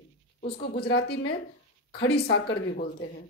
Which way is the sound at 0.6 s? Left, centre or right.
Left.